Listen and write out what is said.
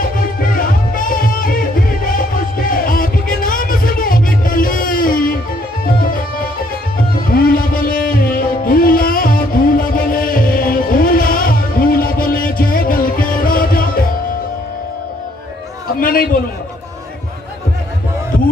मुश्किल हम पे आई थी जो मुश्किल, आपके नाम से वो भी टली। दूल्हा बोले दूल्हा, दूल्हा बोले दूल्हा, दूल्हा बोले जोगल के राजा। अब मैं नहीं बोलूंगा।